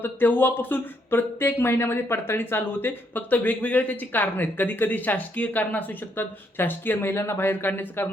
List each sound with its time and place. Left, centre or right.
0.0 s speech: left